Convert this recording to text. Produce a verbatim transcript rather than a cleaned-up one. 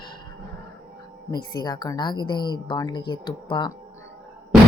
ಮಿಕ್ಸಿಗೆ ಹಾಕೊಂಡಾಗಿದೆ. ಈ ಬಾಣಲಿಗೆ ತುಪ್ಪ.